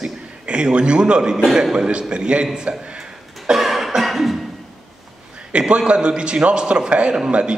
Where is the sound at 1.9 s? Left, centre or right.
Right.